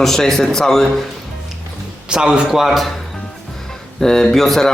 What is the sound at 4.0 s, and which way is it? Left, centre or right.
Speech, centre.